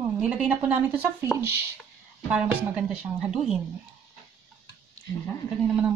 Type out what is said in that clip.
Nilagay na po namin ito sa fridge para mas maganda siyang haluin. Diba? Galing naman ng